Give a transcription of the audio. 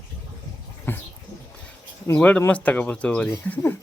वड मस्त का पुस्तक वरी.